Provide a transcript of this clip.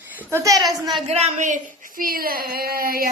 No teraz nagramy chwilę.